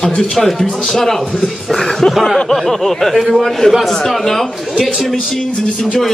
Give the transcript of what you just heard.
I'm just trying to do. Shut up. All right, man. Everyone, we're about to start now. Get your machines and just enjoy.